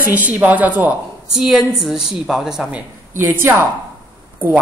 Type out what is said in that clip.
群细胞叫做间质细胞，在上面也叫管。